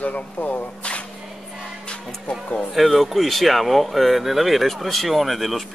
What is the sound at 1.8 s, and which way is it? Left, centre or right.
Music, left.